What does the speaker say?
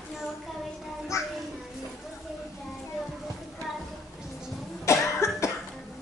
No cabe tanto en la mía poceta, yo creo que paso.